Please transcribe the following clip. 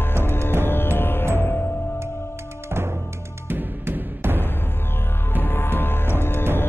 (no speech)